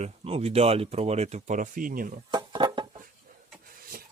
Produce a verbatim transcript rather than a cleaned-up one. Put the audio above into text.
Ну, в ідеалі проварити в парафіні. Ну.